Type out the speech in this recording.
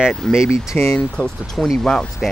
Maybe 10, close to 20 routes that.